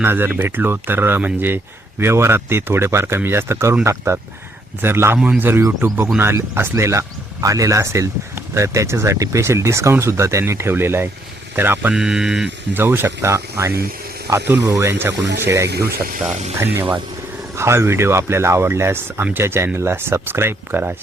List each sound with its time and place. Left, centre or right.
0.0 s a man's voice: right
4.8 s a man's voice: right
7.4 s a man's voice: right
11.9 s speech: centre
12.7 s speech: right
13.2 s speech: right
14.4 s speech: right
14.7 s a man's voice: right
17.6 s a man's voice: right